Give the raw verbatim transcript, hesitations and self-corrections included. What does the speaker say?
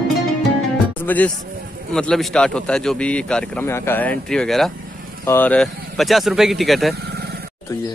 दस बजे मतलब स्टार्ट होता है जो भी कार्यक्रम यहाँ का है, एंट्री वगैरह, और पचास रुपए की टिकट है। तो ये।